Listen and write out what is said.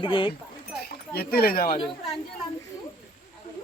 येतील याच्यामध्ये.